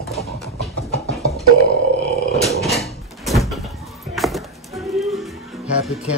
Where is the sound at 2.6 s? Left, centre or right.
Centre.